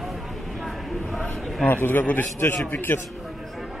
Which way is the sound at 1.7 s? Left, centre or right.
Left.